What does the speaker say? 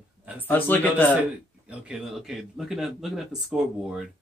Let's look at the. Okay. Looking at the scoreboard.